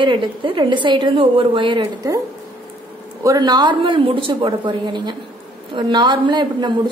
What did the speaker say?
எடுத்து ரெண்டு சைடு இருந்து ஒவ்வொரு ஒயர் எடுத்து ஒரு நார்மல் முடிச்சு போட போறீங்க. நீங்க ஒரு நார்மலா எப்படி நான் முடிச்சு.